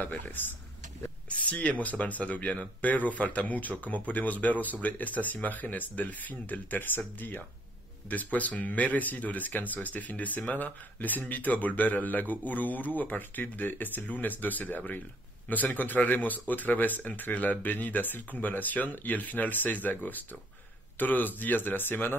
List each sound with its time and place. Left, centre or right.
0.0 s speech: left